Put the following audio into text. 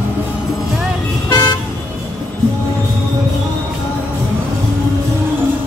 (no speech)